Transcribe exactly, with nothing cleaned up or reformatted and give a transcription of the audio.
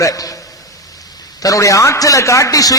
தன்னுடைய ஆற்றலை காட்டி சுய.